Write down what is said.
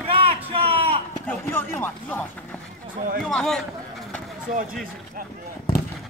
Braccia! Io Matti. So Gisi.